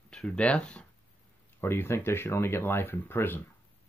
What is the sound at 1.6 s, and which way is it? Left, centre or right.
Speech, left.